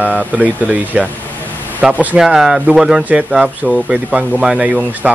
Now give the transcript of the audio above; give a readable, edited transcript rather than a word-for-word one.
Tuloy-tuloy siya. Tapos nga, dual horn setup, so pwede pang gumana yung stock.